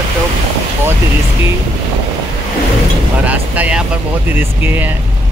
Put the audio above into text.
तो बहुत ही रिस्की और रास्ता यहाँ पर बहुत ही रिस्की है।